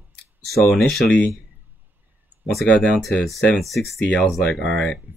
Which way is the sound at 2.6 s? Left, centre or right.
Centre.